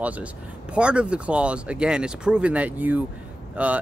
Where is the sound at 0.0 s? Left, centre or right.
Centre.